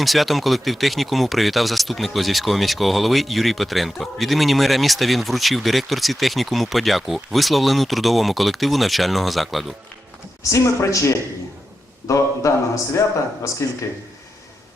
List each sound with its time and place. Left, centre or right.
0.0 s speech: centre
10.5 s speech: left